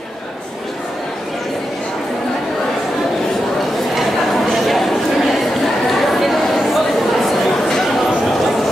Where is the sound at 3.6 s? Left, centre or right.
Centre.